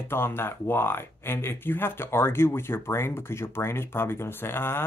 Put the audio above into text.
On that why. And if you have to argue with your brain, because your brain is probably going to say,